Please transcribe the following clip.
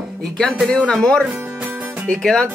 Y que han tenido un amor y que dan.